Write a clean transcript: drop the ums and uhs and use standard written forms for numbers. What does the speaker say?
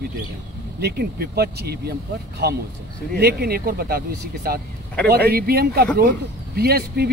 भी दे रहे हैं, लेकिन विपक्ष ईवीएम पर खामोश है। लेकिन एक और बता दूं इसी के साथ, और ईवीएम का विरोध बीएसपी भी।